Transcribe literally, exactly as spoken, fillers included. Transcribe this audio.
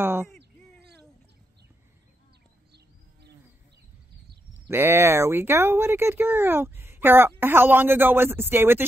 There we go. What a good girl. Here, how long ago was stay with the